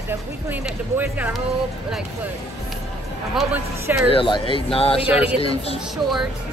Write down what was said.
We cleaned up. The boys got a whole, like, what? A whole bunch of shirts. Yeah, like 8, 9 shirts each. We got to get them some shorts.